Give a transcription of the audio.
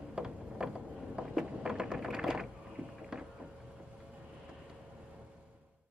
(no speech)